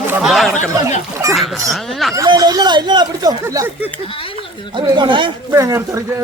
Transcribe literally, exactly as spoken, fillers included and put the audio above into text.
ഇല്ല, ഇല്ല, ഇല്ലടാ, ഇല്ലടാ, പിടിച്ചോ. ഇല്ല. അത് പിടിച്ചോണേ.